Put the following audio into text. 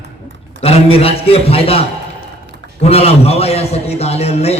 कारण मी राजकीय फायदा कोणाला व्हावा यासाठी इथं आलेलो नाही.